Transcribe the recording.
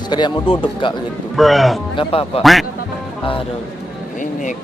Sekalian mau duduk, Kak, gitu. Nggak apa-apa. Aduh, ini.